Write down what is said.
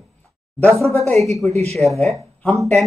10 रुपए का एक इक्विटी शेयर है, हम 10